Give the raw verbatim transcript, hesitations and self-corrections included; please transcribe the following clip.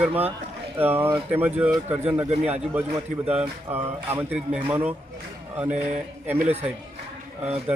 નગરમાં અ, તેમજ કરજણ નગરની આજુબાજુમાંથી બધા અ, આમંત્રિત મહેમાનો અને એમએલએ સાહેબ અ,.